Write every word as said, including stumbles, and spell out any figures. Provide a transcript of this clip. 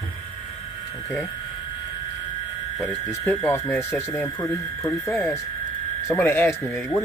Okay. But it's, this Pit Boss, man, sets it in pretty, pretty fast. Somebody asked me, what